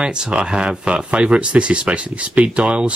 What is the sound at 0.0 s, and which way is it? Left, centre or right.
Speech, right.